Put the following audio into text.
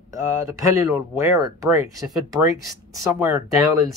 Depending on where it breaks. If it breaks somewhere down